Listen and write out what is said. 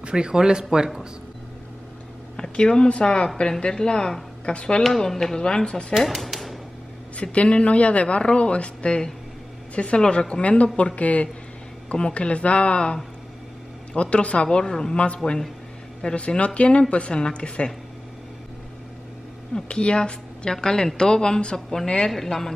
Frijoles puercos. Aquí vamos a prender la cazuela donde los vamos a hacer. Si tienen olla de barro, sí se los recomiendo porque como que les da otro sabor más bueno. Pero si no tienen, pues en la que sea. Aquí ya calentó. Vamos a poner la